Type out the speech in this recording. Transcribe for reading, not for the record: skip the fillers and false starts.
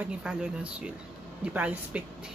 gen valè nan zye l. Li pa respekte.